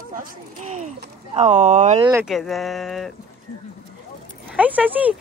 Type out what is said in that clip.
Oh, look at that. Hi, Sassy.